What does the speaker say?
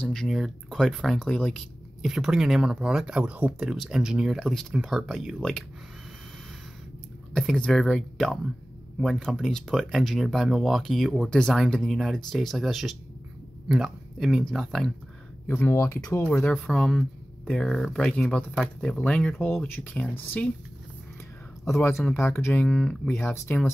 Engineered, quite frankly. Like, if you're putting your name on a product, I would hope that it was engineered, at least in part by you. Like, I think it's very, very dumb when companies put engineered by Milwaukee or designed in the United States. Like, that's just, no, it means nothing. You have Milwaukee Tool, where they're from. They're bragging about the fact that they have a lanyard hole, which you can see. Otherwise, on the packaging, we have stainless